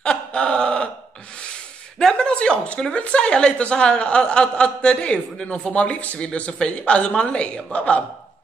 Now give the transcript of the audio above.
Nej, men alltså jag skulle väl säga lite så här att det är någon form av livsfilosofi, va? Hur man lever, va?